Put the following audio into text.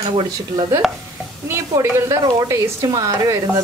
പൊടിച്ചിട്ടുള്ളത്. ഇനി ഈ പൊടികളുടെ റോ ടേസ്റ്റ് മാറി വരുന്നത്.